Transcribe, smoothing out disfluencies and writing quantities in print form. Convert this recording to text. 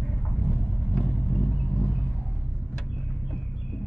(no speech)